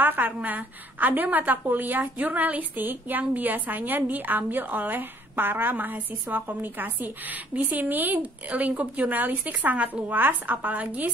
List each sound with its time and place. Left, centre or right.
0.0 s a woman's voice: right